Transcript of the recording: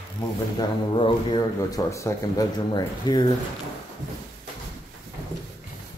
Moving down the road here, we go to our second bedroom right here.